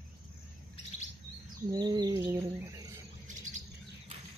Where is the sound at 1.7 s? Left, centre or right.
Centre.